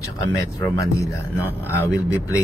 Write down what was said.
Tsaka Metro Manila, no? Will be played.